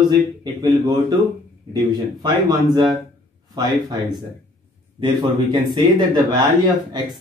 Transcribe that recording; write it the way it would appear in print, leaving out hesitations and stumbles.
It will go to division. 5 ones are 5 fives are. Therefore, we can say that the value of x